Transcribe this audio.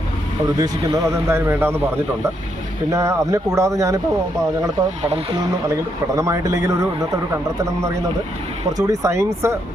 അവരുദ്ദേശിക്കുന്നത്. അതെന്തായാലും വേണ്ടാന്ന് പറഞ്ഞിട്ടുണ്ട്. പിന്നെ അതിനെ കൂടാതെ ഞങ്ങളിപ്പോൾ പഠനത്തിൽ നിന്നും അല്ലെങ്കിൽ പഠനമായിട്ടില്ലെങ്കിൽ ഒരു ഇന്നത്തെ ഒരു കണ്ടെത്തലെന്ന് പറയുന്നത് കുറച്ചുകൂടി സയൻസ്.